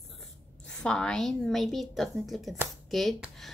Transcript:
Fine, maybe it doesn't look as good.